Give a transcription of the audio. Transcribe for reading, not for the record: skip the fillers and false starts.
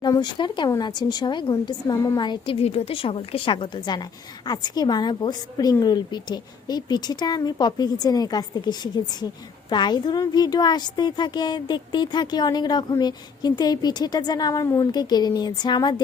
নমস্কার, কেমন আছেন সবাই? ঘন্টুস মামা একটি ভিডিওতে সকলকে স্বাগত জানাই। আজকে বানাবো স্প্রিং রোল পিঠে। এই পিঠেটা আমি পপি কিচেনের কাছ থেকে শিখেছি। প্রায় ধরুন ভিডিও আসতেই থাকে, দেখতেই থাকি অনেক রকমের, কিন্তু এই পিঠেটা যেন আমার মনকে কেড়ে নিয়েছে। আমার।